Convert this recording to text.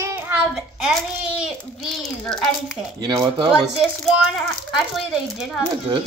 Didn't have any V's or anything. You know what though? But this one, actually, they did have some V's.